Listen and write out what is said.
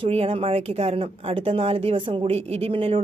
ചുഴിയാണ് മഴയ്ക്ക് കാരണം. അടുത്ത 4 ദിവസം കൂടി ഇടിമിന്നലോട്.